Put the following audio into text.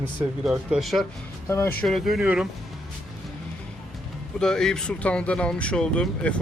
Sevgili arkadaşlar. Hemen şöyle dönüyorum. Bu da Eyüp Sultan'dan almış olduğum.